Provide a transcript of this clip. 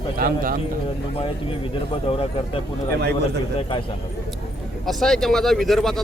नुमाळे तुम्ही विदर्भ दौरा करताय, पुन्हा राज्यभरात फिरताय, काय सांगा? असं आहे की माझा विदर्भाचा.